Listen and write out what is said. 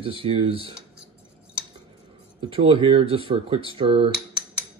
Just use the tool here just for a quick stir.